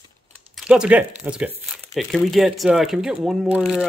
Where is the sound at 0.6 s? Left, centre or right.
Centre.